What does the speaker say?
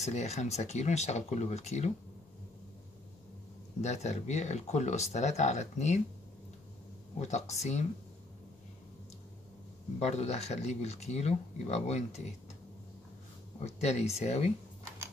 اللي هي 5 كيلو، نشتغل كله بالكيلو، ده تربيع الكل أس 3 على 2، وتقسيم برضو ده هخليه بالكيلو يبقى 0.8، وبالتالي يساوي.